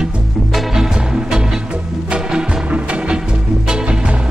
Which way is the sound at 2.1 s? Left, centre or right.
Right.